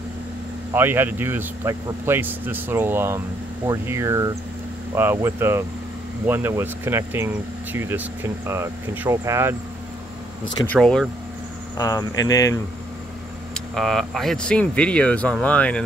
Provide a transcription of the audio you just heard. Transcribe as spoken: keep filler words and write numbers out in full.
All you had to do is like replace this little um, board here uh, with the one that was connecting to this con uh, control pad, this controller. Um, and then uh, I had seen videos online, and